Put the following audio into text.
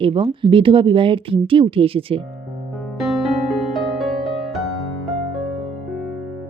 এবং বিধবা বিবাহের থিমটি উঠে এসেছে।